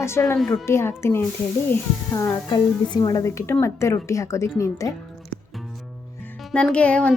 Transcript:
ಅಷ್ಟರಲ್ಲಿ ನಾನು ರೊಟ್ಟಿ ಹಾಕ್ತೀನಿ ಅಂತ ಹೇಳಿ ಕಲ್ಲು ಬಿಸಿ ಮಾಡೋದಕ್ಕಿಟ್ಟು ಮತ್ತೆ ರೊಟ್ಟಿ ಹಾಕೋದಕ್ಕೆ ನಿಂತೆ. ನನಗೆ ಒಂದು.